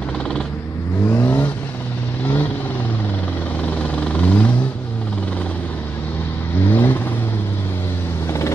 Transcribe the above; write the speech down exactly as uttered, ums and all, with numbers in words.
(no speech)